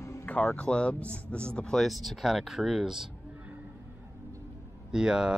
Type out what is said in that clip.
Car clubs. This is the place to kind of cruise. The